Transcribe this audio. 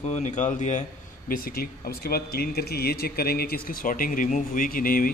को निकाल दिया है बेसिकली। अब उसके बाद क्लीन करके ये चेक करेंगे कि इसकी शॉर्टिंग रिमूव हुई कि नहीं हुई।